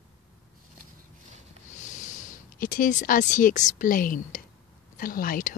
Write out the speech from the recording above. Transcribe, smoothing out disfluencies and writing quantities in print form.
It is as he explained, the light.